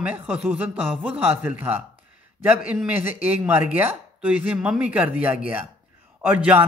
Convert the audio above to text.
में ख़ुसूसन तहफ़्फ़ुज़ हासिल था। जब इनमें से एक मर गया तो इसे मम्मी कर दिया गया और।